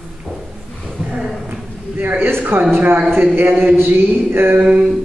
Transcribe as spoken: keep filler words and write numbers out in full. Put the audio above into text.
There is contracted energy. Um,